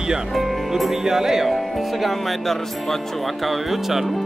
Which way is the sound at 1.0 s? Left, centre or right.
Centre.